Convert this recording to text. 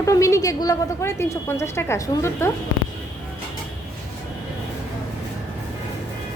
ছোটো মিনি কেকগুলো কত করে? 350 টাকা। সুন্দর তো।